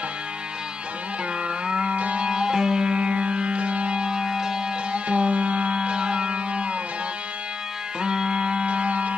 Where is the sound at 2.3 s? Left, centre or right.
Centre.